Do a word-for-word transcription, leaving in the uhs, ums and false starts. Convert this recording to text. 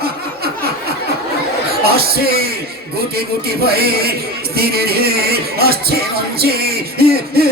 আসছে গুটি গুটি হয়ে ধীরে ধীরে আসছে মঞ্চে।